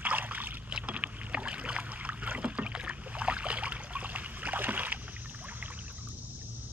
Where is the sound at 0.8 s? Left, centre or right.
Right.